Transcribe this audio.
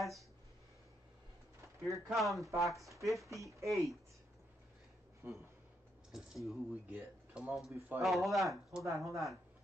Here comes box 58. Let's see who we get. Come on, be fire. Oh, hold on, hold on, hold on.